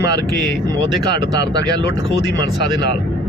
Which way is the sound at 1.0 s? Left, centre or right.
Left.